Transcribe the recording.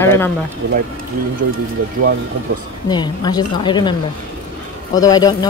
I remember. We enjoyed in the Juan Compros. 네, 맛있어. I remember. Although I don't know.